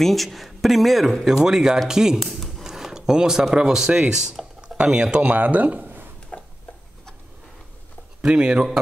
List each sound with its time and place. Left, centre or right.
0.0 s speech: centre
2.1 s a sound: centre
3.5 s speech: centre
5.2 s speech: right
6.3 s a sound: left
8.2 s speech: centre